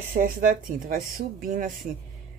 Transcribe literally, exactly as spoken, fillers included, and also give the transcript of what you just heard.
Excesso da tinta, vai subindo assim.